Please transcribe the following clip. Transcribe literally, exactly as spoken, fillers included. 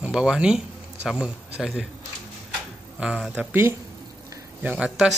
Yang bawah ni sama saiz dia. Ha, tapi yang atas.